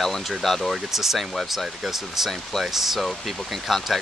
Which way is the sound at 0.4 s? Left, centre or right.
Centre.